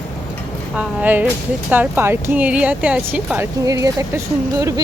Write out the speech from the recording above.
আর তার পার্কিং এরিয়াতে আছি। পার্কিং এরিয়াতে একটা সুন্দর।